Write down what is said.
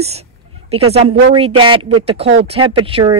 Because I'm worried that with the cold temperatures,